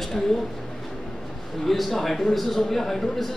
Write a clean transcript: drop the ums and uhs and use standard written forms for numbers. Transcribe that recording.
H2O, तो ये इसका हाइड्रोलिसिस हो गया। हाइड्रोलिसिस।